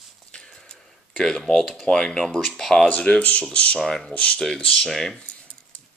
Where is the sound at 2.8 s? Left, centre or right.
Left.